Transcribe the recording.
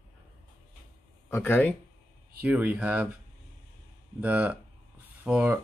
Okay, here we have the four